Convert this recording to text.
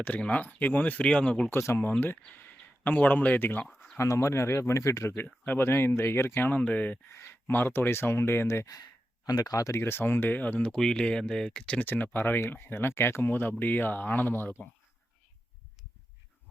ஏற்றுறீங்கன்னா இதுக்கு வந்து ஃப்ரீயாக அந்த குளுக்கோஸ் நம்ம வந்து நம்ம உடம்புல ஏற்றிக்கலாம். அந்த மாதிரி நிறைய பெனிஃபிட் இருக்குது. அது பார்த்திங்கன்னா இந்த இயற்கையான அந்த மரத்தோடைய சவுண்டு, அந்த அந்த காற்றடிக்கிற சவுண்டு, அது இந்த குயில், அந்த சின்ன சின்ன பறவைகள், இதெல்லாம் கேட்கும் போது அப்படியே ஆனந்தமாக இருக்கும்.